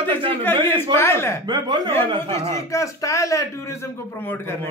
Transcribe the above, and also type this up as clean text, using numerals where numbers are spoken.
मोदी जी का ये स्टाइल है, मैं बोलने वाला था। मोदी जी का स्टाइल है टूरिज्म को प्रमोट करने।